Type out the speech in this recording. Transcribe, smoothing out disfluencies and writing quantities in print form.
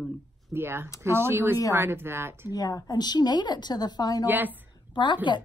Yeah, because she was part of that. Yeah, and she made it to the final bracket.